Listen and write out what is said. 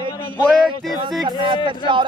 वो 86।